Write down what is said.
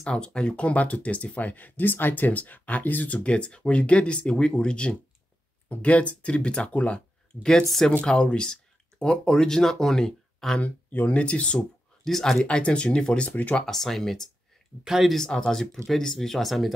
Out and you come back to testify. These items are easy to get. When you get this Ewe Origin, get 3 bitter kola, get 7 cowries, original honey, and your native soap. These are the items you need for this spiritual assignment. Carry this out as you prepare this spiritual assignment.